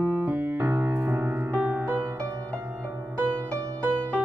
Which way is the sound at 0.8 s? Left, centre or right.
Centre.